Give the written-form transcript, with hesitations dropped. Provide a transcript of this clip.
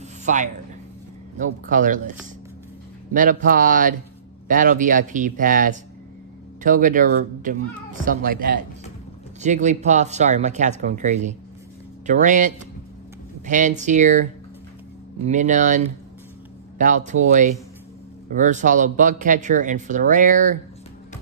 Fire. Nope, colorless. Metapod, Battle VIP Pass, Toga, something like that. Jigglypuff, sorry, my cat's going crazy. Durant, Pansear, Minun, Baltoy, Reverse Holo Bug Catcher, and for the rare,